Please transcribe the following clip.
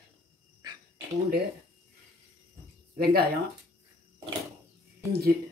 பூண்டு, வெங்காயம், இஞ்சி.